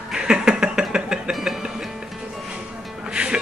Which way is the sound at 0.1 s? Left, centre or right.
Centre.